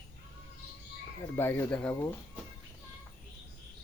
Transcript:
আর বাইরেও দেখাবো।